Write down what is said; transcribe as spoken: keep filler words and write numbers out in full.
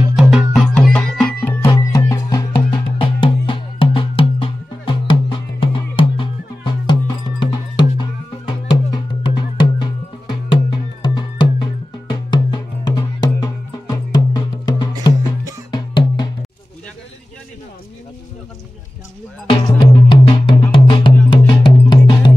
(no speech)